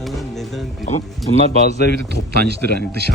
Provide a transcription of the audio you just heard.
Neden Ama bunlar bazıları bir de toptancıdır hani dışarı.